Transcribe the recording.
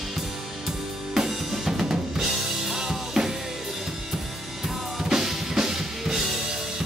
How I waited, how I wish you were here.